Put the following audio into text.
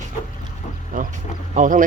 เอาทางไหน